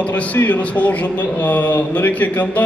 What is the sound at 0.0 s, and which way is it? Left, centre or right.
A man's voice, left.